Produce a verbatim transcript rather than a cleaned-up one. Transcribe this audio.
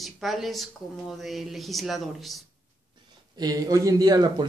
Municipales como de legisladores. Eh, hoy en día la